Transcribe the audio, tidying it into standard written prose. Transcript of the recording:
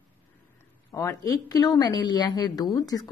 और 1 किलो मैंने लिया है दूध, जिसको